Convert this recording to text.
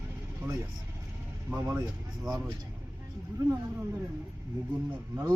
మలయ్య, మా మలయ్య సార్ వచ్చిన ముగ్గురు నలుగురు. నలుగురు.